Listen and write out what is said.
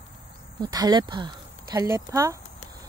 뭐 달래파.